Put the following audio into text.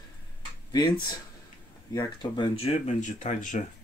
Więc jak to będzie? Będzie tak, że